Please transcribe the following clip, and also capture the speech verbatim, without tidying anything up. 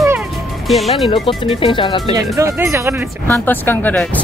いや、何露骨にテンション上がってるんですか。いや、テンション上がるでしょ。半年間ぐらい。